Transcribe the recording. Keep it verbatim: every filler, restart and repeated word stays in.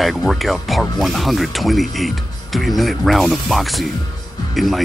Workout Part one hundred twenty-eight, three minute round of boxing. In my